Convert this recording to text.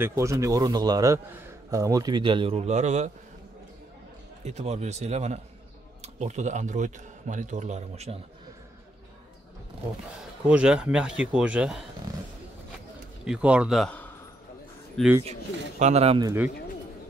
Кожаный o'rindiqlari, multimediali rullari va e'tibor bersanglar, mana o'rtada Android monitorlari mashinani. Xo'p, кожа, мягкий кожа. Yuqorida lyuk, панорамный lyuk.